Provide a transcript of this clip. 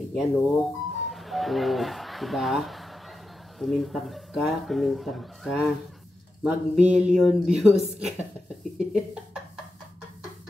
Ayan, oh. Oh, diba? Kumintab ka, kumintab ka. Mag-million views ka.